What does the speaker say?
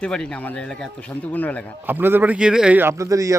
পারি না, আমাদের এলাকা এত শান্তিপূর্ণ এলাকা। আপনাদের বাড়ি কি এই আপনাদের এই?